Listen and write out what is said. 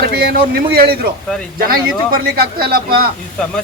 RBI ಅವ್ರು ನಿಮ್ಗೆ ಹೇಳಿದ್ರು, ಜನ ಈಚೆ ಬರ್ಲಿಕ್ಕೆ ಆಗ್ತಾ ಇಲ್ಲಪ್ಪ. ಈ ಸಮಸ್ಯೆ.